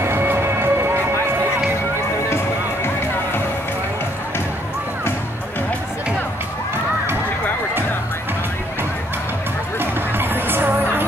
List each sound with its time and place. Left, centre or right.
0.0 s music: right
2.2 s music: left
9.8 s music: right